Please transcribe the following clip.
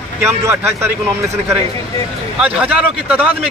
कि हम जो 28 तारीख को नॉमिनेशन करेंगे। आज हजारों की तादाद में।